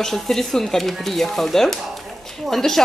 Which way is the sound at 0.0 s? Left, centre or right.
Centre.